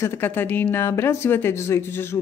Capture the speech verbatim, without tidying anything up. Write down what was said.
Santa Catarina, Brasil, até dezoito de julho.